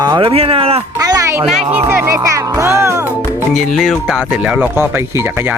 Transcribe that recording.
อ๋อแล้วพี่นาล่ะ อร่อยมากที่สุดในสามโลก เย็นลี่ลูกตาเสร็จแล้วเราก็ไปขี่จักรยาน